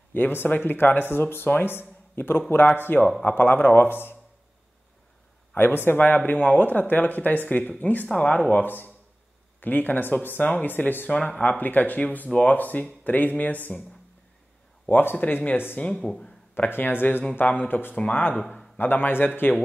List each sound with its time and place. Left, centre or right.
0.1 s speech: left
5.5 s speech: left
12.3 s speech: left
12.5 s speech: left
14.9 s speech: left
16.0 s speech: centre
16.5 s speech: left
17.9 s speech: left
18.8 s speech: left